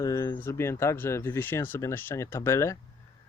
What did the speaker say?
Zrobiłem tak, że wywiesiłem sobie na ścianie tabelę.